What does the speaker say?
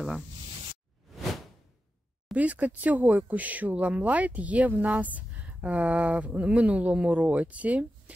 Обрізка цього кущу Ламлайт є в нас в минулому році.